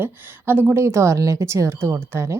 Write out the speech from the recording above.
അതും കൂടി ഈ തോരനിലേക്ക് ചേർത്ത് കൊടുത്താൽ.